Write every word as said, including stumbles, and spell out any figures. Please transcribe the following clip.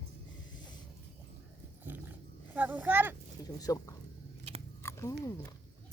สำคัญ สีส้มๆอืม